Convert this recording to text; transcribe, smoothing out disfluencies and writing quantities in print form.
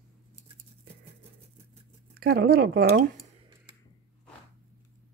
Got a little glow.